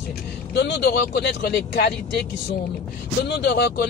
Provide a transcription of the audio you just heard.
Donne-nous de reconnaître les qualités qui sont en nous. Donne-nous de reconnaître.